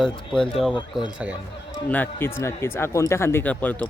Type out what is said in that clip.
पळेल तेव्हा बघ कळेल सगळ्यांना. नक्कीच नक्कीच. कोणत्या खांदी पळतो?